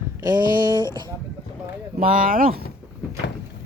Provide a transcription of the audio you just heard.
Eh, ano.